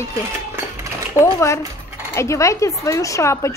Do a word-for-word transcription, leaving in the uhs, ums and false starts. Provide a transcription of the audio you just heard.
Повар, одевайте свою шапочку.